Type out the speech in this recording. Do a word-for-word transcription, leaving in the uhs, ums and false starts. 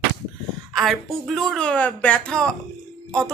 আর পুগলুর ব্যথা অত।